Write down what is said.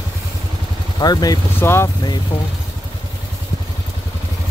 Hard maple, soft maple.